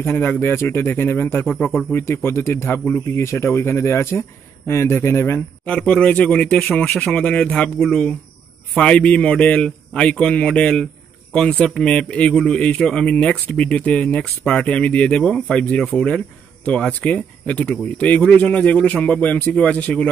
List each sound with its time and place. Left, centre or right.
0.0 s speech: left
5.8 s speech: centre
7.2 s speech: centre